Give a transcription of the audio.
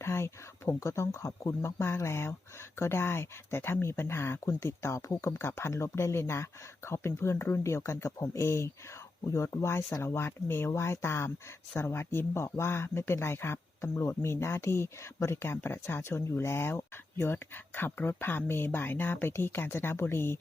ให้ ผมก็ต้องขอบคุณมากๆแล้ว ก็ได้ แต่ถ้ามีปัญหาคุณติดต่อผู้กำกับพันลบได้เลยนะ เขาเป็นเพื่อนรุ่นเดียวกันกับผมเอง ยศไหว้สารวัตรเมย์ไหว้ตาม สารวัตรยิ้มบอกว่าไม่เป็นไรครับ ตำรวจมีหน้าที่บริการประชาชนอยู่แล้ว ยศขับรถพาเมย์บ่ายหน้าไปที่กาญจนบุรี